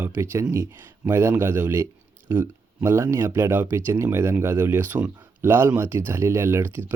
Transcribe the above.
डावपेचांनी मैदान गाजवले. मल्लांनी आपल्या डावपेचांनी मैदान गाजवले असून लाल मातीत झालेल्या लढतीत.